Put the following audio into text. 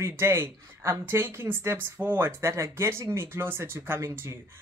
Day I'm taking steps forward that are getting me closer to coming to you.